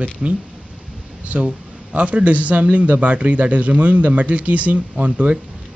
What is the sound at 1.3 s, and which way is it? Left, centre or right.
A man's voice, right.